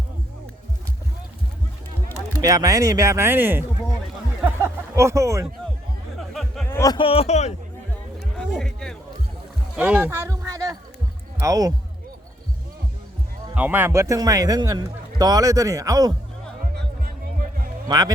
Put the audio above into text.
แบบไหนนี่ แบบไหนนี่ โอ้ย โอ้ย โอ้ ถ่ายรูปให้เด้อ เอามาเบิดทั้งไม้ทั้งอันตอเลยตัวนี้ เอา มาเป็น